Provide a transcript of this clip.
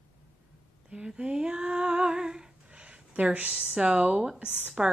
There they are. They're so sparkly.